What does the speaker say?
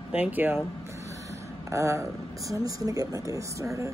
Thank you. So I'm just gonna get my day started.